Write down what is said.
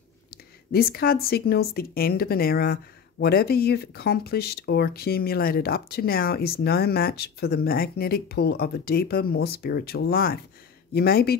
This card signals the end of an era. Whatever you've accomplished or accumulated up to now is no match for the magnetic pull of a deeper, more spiritual life. You may be